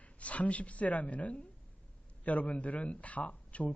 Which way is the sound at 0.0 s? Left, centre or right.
Left.